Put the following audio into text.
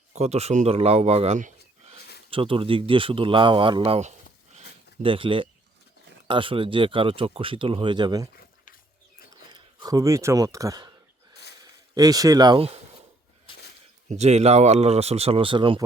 কত সুন্দর লাউ বাগান, চতুর্দিক দিয়ে শুধু লাউ আর লাউ, দেখলে আসলে যে কারো চক্ষু শীতল হয়ে যাবে। খুবই চমৎকার। এই সেই লাউ, যে লাউ আল্লাহ রসুল সাল্লাহ সাল্লাম।